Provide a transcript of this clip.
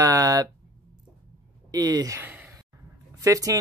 15